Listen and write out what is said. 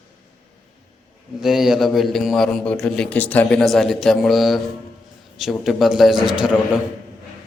लय याला वेल्डिंग मारून बघितलं, लिकेज थांबेना झाले, त्यामुळं शेवटी बदलायचंच ठरवलं.